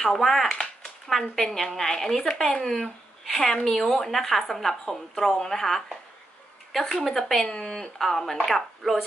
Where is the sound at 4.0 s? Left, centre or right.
Centre.